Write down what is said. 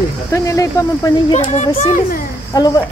Τόνι λέει πάμε πανηγύρι, αλλά ο Βασίλης.